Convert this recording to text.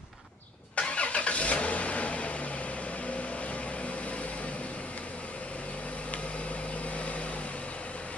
(no speech)